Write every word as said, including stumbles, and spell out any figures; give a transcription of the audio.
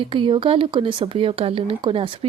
యొక్క యోగాలు కొన్ని శుభయోగాలను, కొన్ని అశుభ.